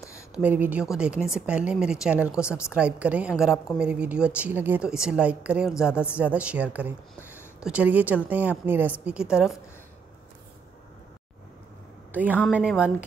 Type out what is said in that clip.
तो मेरी वीडियो को देखने से पहले मेरे चैनल को सब्सक्राइब करें। अगर आपको मेरी वीडियो अच्छी लगे तो इसे लाइक करें और ज़्यादा से ज़्यादा शेयर करें। तो चलिए चलते हैं अपनी रेसिपी की तरफ। तो यहाँ मैंने 1